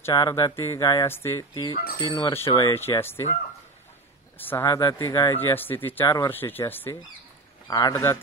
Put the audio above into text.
चार दाती गाय असते ती 3 वर्ष वयाची असते. सहा दाती गाय जी असते ती 4 वर्षाची असते. आठ दाती.